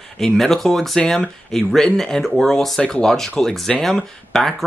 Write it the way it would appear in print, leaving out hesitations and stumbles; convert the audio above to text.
a medical exam, a written and oral psychological exam, background